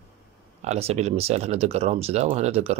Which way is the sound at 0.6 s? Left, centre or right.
Right.